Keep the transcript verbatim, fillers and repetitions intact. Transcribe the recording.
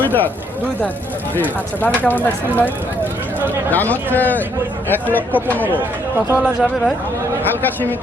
দুই দাঁত। দুই দাঁত। জি। আচ্ছা, দামে কেমন রাখছেন ভাই? দাম হচ্ছে এক লক্ষ পনেরো। কত বলা যাবে ভাই? হালকা সীমিত।